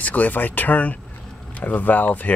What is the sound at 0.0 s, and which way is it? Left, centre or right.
Speech, left.